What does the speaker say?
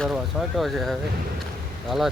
કરવા છોટો છે હવે. હાલો.